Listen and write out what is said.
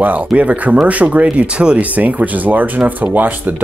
well. We have a commercial grade utility sink, which is large enough to wash the